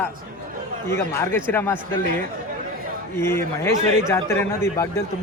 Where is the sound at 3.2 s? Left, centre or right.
Centre.